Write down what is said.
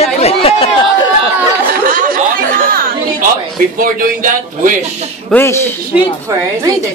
Up, before doing that, wish. Wish. Read first.